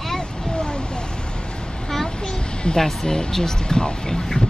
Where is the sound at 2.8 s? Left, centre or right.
Centre.